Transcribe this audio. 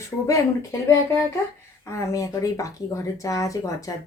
শোবে, এখন খেলবে একা একা, আর আমি একবার এই বাকি ঘরে যা আছে ঘর ঝাড়।